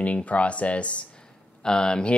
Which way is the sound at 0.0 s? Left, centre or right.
Left.